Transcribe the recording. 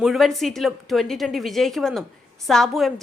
മുഴുവൻ സീറ്റിലും 2020 വിജയിക്കുമെന്നും സാബു എം.